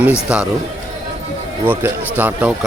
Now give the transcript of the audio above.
ఇస్తారు. Okay, start.